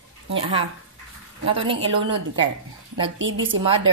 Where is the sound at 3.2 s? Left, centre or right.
Right.